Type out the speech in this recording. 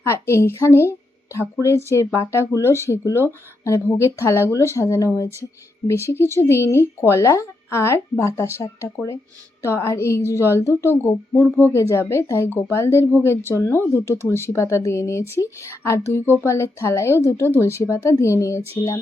আর এইখানে ঠাকুরের যে বাটাগুলো সেগুলো মানে ভোগের থালাগুলো সাজানো হয়েছে। বেশি কিছু দিইনি, কলা আর বাতাসা একটা করে। তো আর এই জল দুটো গোপুর ভোগে যাবে, তাই গোপালদের ভোগের জন্য দুটো তুলসী পাতা দিয়ে নিয়েছি। আর দুই গোপালের থালায়ও দুটো তুলসী পাতা দিয়ে নিয়েছিলাম।